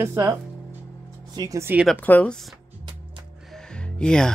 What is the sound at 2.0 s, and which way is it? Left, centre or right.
Speech, left.